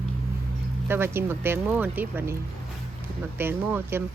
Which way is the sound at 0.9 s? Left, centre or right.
Centre.